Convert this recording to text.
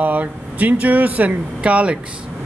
Gingers and garlics.